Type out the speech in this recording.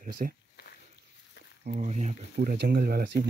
तरह से। और यहाँ पे पूरा जंगल वाला सीन।